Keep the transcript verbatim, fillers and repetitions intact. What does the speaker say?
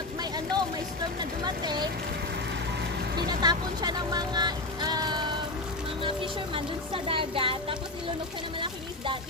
May ano, may storm na dumating. Tinatapon siya ng mga um, mga fisherman dun sa dagat. Tapos nilunok siya ng malaking isda.